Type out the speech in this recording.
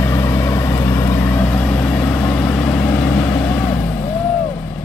(no speech)